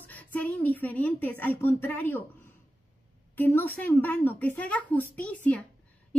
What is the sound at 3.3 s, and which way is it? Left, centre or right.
A woman's voice, centre.